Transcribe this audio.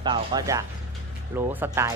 เก่าก็จะ รู้สไตล์